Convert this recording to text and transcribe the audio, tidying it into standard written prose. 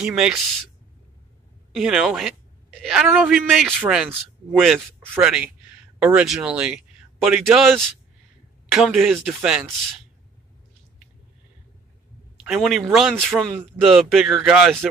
He makes, you know, I don't know if he makes friends with Freddy originally, but he does come to his defense. And when he runs from the bigger guys that